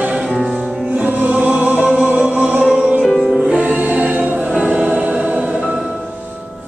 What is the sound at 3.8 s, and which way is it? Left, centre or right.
Choir, right.